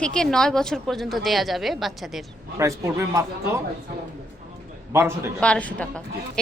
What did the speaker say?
থেকে 9 বছর পর্যন্ত দেয়া যাবে বাচ্চাদের। প্রাইস পড়বে মাত্র 1200 টাকা। 1200 টাকা।